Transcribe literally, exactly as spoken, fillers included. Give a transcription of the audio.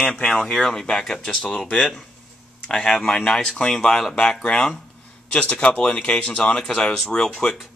Panel here, let me back up just a little bit. I have my nice clean violet background. Just a couple indications on it because I was real quick.